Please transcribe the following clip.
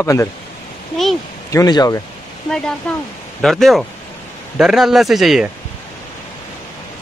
आप अंदर? नहीं। क्यों नहीं जाओगे? मैं डरता हूँ। डरते हो? डरना अल्लाह से चाहिए।